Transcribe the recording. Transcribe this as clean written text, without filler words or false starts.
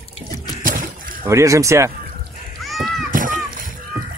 Врежемся.